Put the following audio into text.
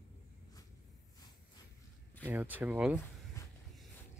এ হচ্ছে বল।